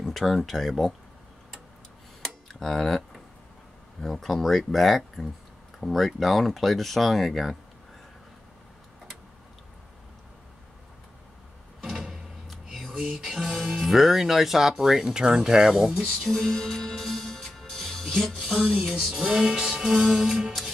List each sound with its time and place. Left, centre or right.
0.0 s speech: centre
2.2 s tick-tock: centre
4.0 s speech: centre
11.8 s drawer open or close: centre
13.0 s music: centre
13.7 s speech: centre
16.1 s music: centre
18.6 s music: right
18.9 s speech: centre